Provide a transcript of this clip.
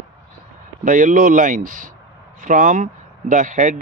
The yellow lines from the head.